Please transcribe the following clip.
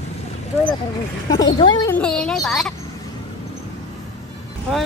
જોઈ લો તરબૂચ. જોયું એમને, એને ભાડે.